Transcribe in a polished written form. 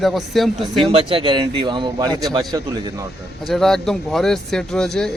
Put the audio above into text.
দেখো, same to same. ডিম বাচ্চা গ্যারান্টি, আমার বাড়িতে বাচ্চা তুলেছে নরটা। আচ্ছা, এটা একদম ঘরের সেট রয়েছে।